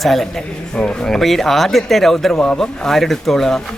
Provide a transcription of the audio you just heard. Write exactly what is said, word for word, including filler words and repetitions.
Silent. ഓ. അപ്പോൾ ഈ ആദ്യത്തെ രൗദ്രഭാവം ആരെടുത്തോളാം?